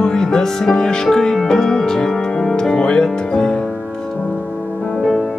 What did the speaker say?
Насмешкой будет твой ответ.